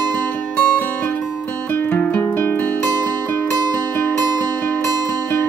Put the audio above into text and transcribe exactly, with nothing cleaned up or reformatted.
(no speech)